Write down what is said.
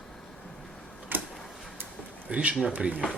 Рішення прийнято.